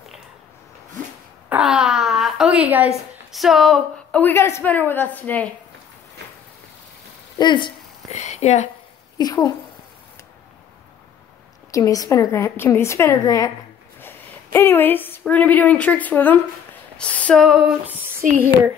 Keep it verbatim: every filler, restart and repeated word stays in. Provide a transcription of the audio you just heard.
Ah, okay, guys. So, we got a spinner with us today. This, yeah, he's cool. Give me a spinner, Grant. Give me a spinner, Grant. Anyways, we're gonna be doing tricks with him. So, let's see here.